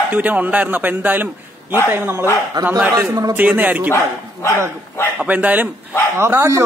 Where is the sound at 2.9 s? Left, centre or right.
Right.